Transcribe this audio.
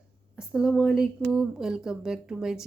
আসসালামু আলাইকুম, welcome back to my.